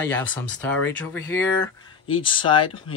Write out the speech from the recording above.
You have some storage over here. Each side.